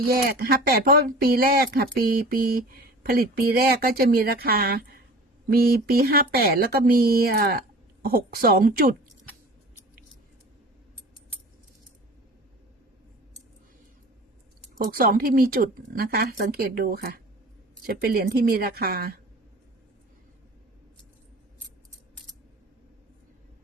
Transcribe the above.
แยก58เพราะปีแรกค่ะ ปี ผลิตปีแรกก็จะมีราคา มีปี58แล้วก็มี62จุด 62ที่มีจุดนะคะ สังเกตดูค่ะ จะเป็นเหรียญที่มีราคา